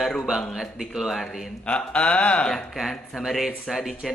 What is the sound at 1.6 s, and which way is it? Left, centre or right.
Speech, left.